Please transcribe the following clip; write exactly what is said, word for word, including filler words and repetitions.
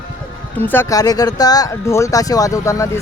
तुमचा कार्यकर्ता ढोल ताशे वाजवताना दिसत.